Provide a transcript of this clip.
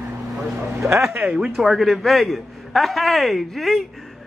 Hey, we twerking in Vegas. Hey, G.